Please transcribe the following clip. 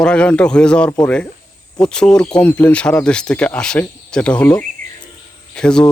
পরাগায়নটা হয়ে যাওয়ার পরে প্রচুর কমপ্লেন সারা দেশ থেকে আসে, যেটা হলো খেজুর।